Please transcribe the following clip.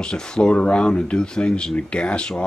that float around and do things and the gas off.